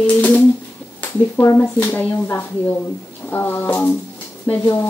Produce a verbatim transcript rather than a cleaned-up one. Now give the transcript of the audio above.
Yung before masira yung vacuum, um, medyo